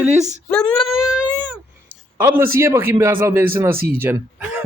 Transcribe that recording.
Beliz. Ablası ye bakayım bir Hazal Beliz'i nasıl yiyeceksin?